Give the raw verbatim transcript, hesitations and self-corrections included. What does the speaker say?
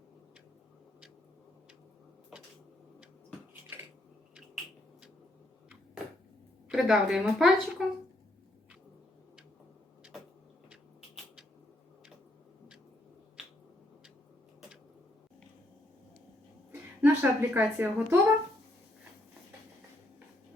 Придавлюємо пальчиком. Наша аплікація готова.